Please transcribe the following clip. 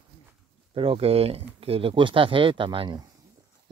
Pero que le cuesta hacer tamaño.